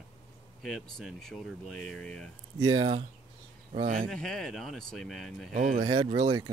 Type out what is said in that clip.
hips and shoulder blade area. Yeah, right. And the head, honestly, man. The head. Oh, the head really.